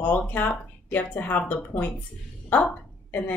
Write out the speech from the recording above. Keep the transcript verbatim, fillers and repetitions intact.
Ball cap, you have to have the points up and then.